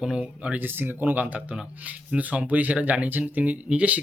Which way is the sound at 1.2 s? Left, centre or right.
Centre.